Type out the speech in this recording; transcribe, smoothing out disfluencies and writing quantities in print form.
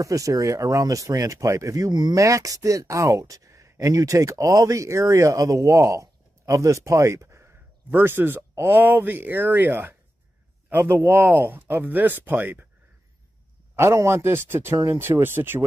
Surface area around this 3-inch pipe. If you maxed it out and you take all the area of the wall of this pipe versus all the area of the wall of this pipe, I don't want this to turn into a situation.